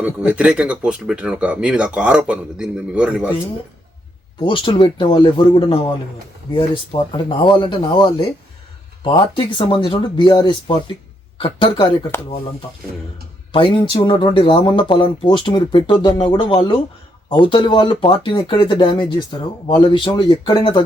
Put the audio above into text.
ఆమెకు వ్యతిరేకంగా పోస్టులు పెట్టిన ఒక మీ మీద ఒక ఆరోపణ ఉంది, దీని మీద వివరణ ఇవ్వాల్సిందే. పోస్టులు పెట్టిన వాళ్ళు ఎవరు కూడా నా వాళ్ళు కాదు. బీఆర్ఎస్ పార్టీ అంటే నా వాళ్ళంటే నా వాళ్ళే, పార్టీకి సంబంధించినటువంటి బీఆర్ఎస్ పార్టీ కట్టర్ కార్యకర్తలు వాళ్ళంతా. పైనుంచి ఉన్నటువంటి రామన్న పలానా పోస్ట్ మీరు పెట్టొద్దన్నా కూడా వాళ్ళు అవతలి వాళ్ళు పార్టీని ఎక్కడైతే డ్యామేజ్ చేస్తారో వాళ్ళ విషయంలో ఎక్కడైనా.